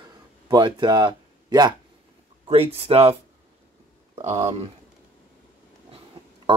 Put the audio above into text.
But yeah, great stuff.